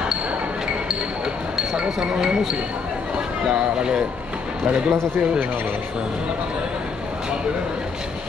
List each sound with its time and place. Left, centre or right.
1.8 s speech: centre